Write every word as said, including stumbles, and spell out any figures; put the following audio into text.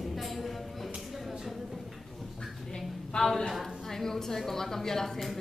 Te ayuda, pues. Bien. Paula. A mí me gusta de cómo ha cambiado la gente.